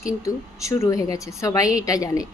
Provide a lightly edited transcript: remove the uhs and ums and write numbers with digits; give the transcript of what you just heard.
কিন্তু শুরু হয়ে গেছে, সবাই এটা জানে।